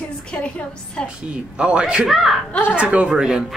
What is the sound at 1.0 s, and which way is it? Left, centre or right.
Speech, right.